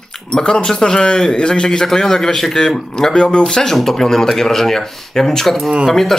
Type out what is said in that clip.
Makaron przez to, że jest jakiś taki zaklejony, jakby on był w serze utopiony, mam takie wrażenie. Ja bym na przykład, pamiętasz